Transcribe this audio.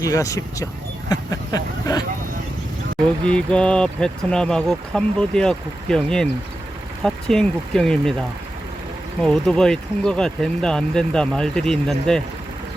기가 쉽죠. 여기가 베트남하고 캄보디아 국경인 하티엔 국경입니다. 뭐 오토바이 통과가 된다 안 된다 말들이 있는데.